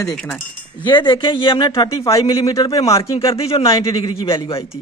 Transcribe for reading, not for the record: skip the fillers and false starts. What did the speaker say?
देखना है। ये देखें, ये हमने 35 मिलीमीटर पे मार्किंग कर दी जो 90 डिग्री की वैल्यू आई थी।